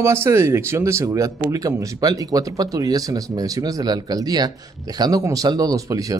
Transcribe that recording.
Base de Dirección de Seguridad Pública Municipal y 4 patrullas en las inmediaciones de la alcaldía, dejando como saldo 2 policías.